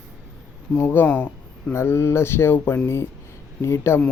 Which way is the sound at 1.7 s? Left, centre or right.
Left.